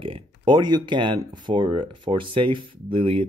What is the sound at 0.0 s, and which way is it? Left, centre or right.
Speech, centre.